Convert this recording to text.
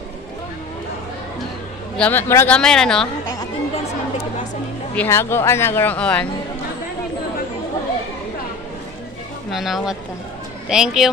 Murag gamay ra, no? Kay attendance man gibasa nila. Gihagoan na gorong awan. Manawat ka. Thank you.